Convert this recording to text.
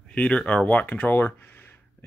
heater or watt controller.